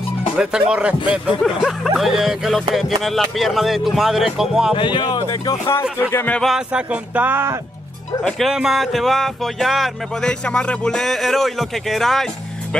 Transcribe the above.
Les tengo respeto. Oye, que lo que tiene es la pierna de tu madre como amuleto. Ello, te cojas tú que me vas a contar. El crema te va a follar. Me podéis llamar rebulero y lo que queráis.